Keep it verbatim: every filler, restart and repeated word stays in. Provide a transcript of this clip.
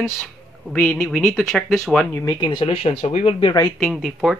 We need, we need to check this one, you're making the solution. So we will be writing the four.